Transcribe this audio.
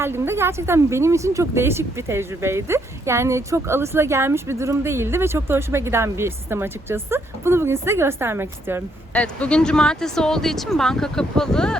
Geldiğimde gerçekten benim için çok değişik bir tecrübeydi. Yani çok alışılagelmiş bir durum değildi ve çok da hoşuma giden bir sistem açıkçası. Bunu bugün size göstermek istiyorum. Evet, bugün cumartesi olduğu için banka kapalı.